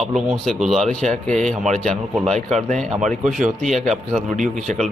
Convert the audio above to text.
आप लोगों से गुजारिश है कि हमारे चैनल को लाइक कर दें। हमारी कोशिश होती है कि आपके साथ वीडियो की शक्ल।